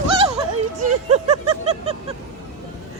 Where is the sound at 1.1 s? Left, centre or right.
Centre.